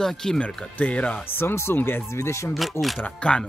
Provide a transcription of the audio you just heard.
Akimirka, tai yra Samsung S22 Ultra kameros.